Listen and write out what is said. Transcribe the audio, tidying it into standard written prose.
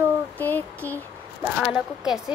कि मैं आना को कैसे।